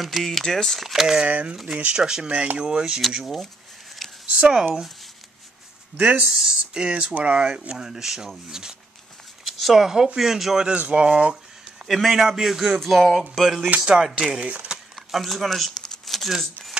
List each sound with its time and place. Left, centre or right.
0.0 s speech: centre
1.2 s speech: right
3.1 s speech: centre
4.3 s speech: right
6.2 s speech: centre
7.7 s speech: centre
9.4 s a sound: centre
9.8 s speech: centre
10.7 s speech: right
11.9 s speech: centre
13.7 s speech: centre
15.0 s a sound: centre